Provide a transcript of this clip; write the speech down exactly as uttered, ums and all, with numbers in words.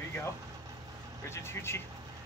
Here you go. Here's your two cheese.